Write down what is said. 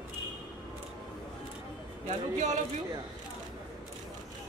Yeah, look here, all of you.